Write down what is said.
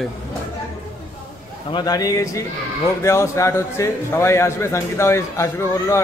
আমরা দাঁড়িয়ে গেছি, ভোগ দেওয়া স্টার্ট হচ্ছে, সবাই আসবে, সঙ্গীতাও আসবে বললো।